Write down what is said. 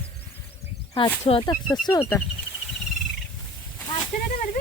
700 હતા, 600 હતા. 700 નતા.